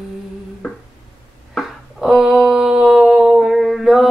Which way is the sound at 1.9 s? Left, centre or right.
Centre.